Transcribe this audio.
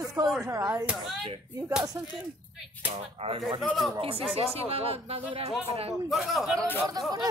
Just closing her eyes. Okay. You got something? Well, I'm walking too long. Sí, va a durar para.